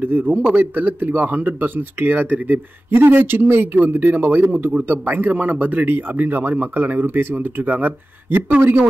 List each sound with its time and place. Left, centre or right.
0.0 s a man's voice: right